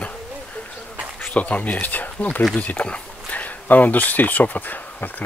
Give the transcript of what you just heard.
Что там есть. Ну, приблизительно. Оно до 6 часов открыто.